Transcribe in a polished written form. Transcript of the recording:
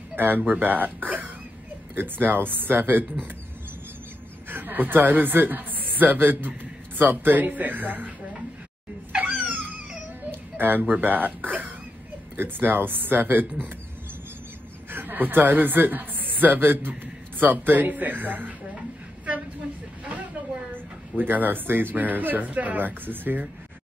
And we're back. It's now 7. What time is it? 7 something. And we're back. It's now 7. What time is it? 7 something. 7:26. I don't know where. We got our stage manager, Alexis, here.